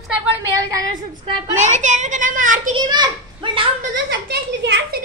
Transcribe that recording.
Subscribe करो, मेरा channel subscribe करो। मेरे चैनल का नाम है आरके gamer, पर नाम बदल सकते हैं इसलिए ध्यान से।